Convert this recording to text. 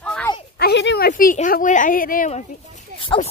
I hit it in my feet. I hit it in my feet. Oh.